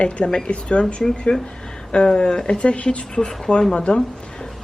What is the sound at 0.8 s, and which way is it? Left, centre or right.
Speech, centre.